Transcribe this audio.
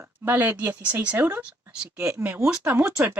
Vale 16 euros, así que me gusta mucho el